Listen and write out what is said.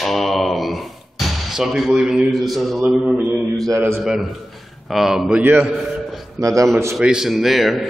Some people even use this as a living room and you can use that as a bedroom. But yeah, not that much space in there.